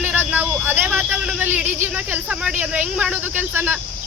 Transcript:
ಇರೋದು ನಾವು. ಅದೇ ವಾತಾವರಣದಲ್ಲಿ ಇಡೀ ಜೀವನ ಕೆಲಸ ಮಾಡಿ ಅಂದ್ರೆ ಹೆಂಗ್ ಮಾಡೋದು ಕೆಲಸನ?